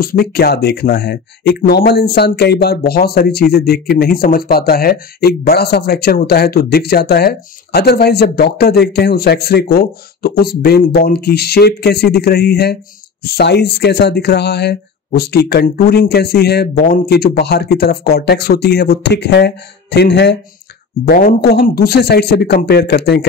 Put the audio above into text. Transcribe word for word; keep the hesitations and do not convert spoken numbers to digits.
उसमें क्या देखना है। एक नॉर्मल इंसान कई बार बहुत सारी चीजें देख के नहीं समझ पाता है, एक बड़ा सा फ्रैक्चर होता है तो दिख जाता है। अदरवाइज जब डॉक्टर देखते हैं उस एक्सरे को तो उस बोन की शेप कैसी दिख रही है, साइज कैसा दिख रहा है, उसकी कंटूरिंग कैसी है, बोन के जो बाहर की तरफ कॉर्टेक्स होती है वो थिक है, थिन है। बोन को हम दूसरे साइड से भी कंपेयर करते हैं।